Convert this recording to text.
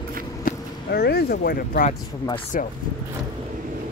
There is a way to practice with myself.